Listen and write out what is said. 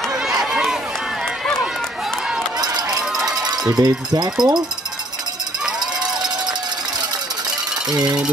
Evades the tackle. And